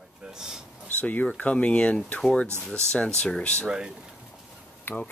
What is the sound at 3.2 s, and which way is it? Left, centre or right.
Speech, centre.